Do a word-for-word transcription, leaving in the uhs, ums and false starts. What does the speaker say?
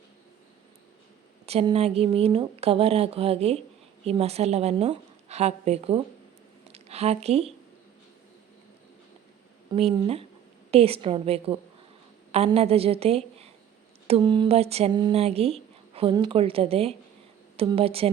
ಚೆನ್ನಾಗಿ ಮೀನು ಕವರ್ ಆಗುವ ಹಾಗೆ ಈ ಮಸಾಲವನ್ನು ಹಾಕಬೇಕು. ಹಾಕಿ ಮೀನಿನ ಟೇಸ್ಟ್ ನೋಡಬೇಕು. ಅನ್ನದ ಜೊತೆ ತುಂಬ ಚೆನ್ನಾಗಿ ಹೊಂದ್ಕೊಳ್ತದೆ, ತುಂಬ ಚೆನ್ನಾಗಿ.